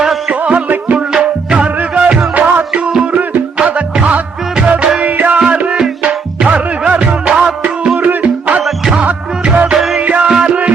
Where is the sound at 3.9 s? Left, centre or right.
Right.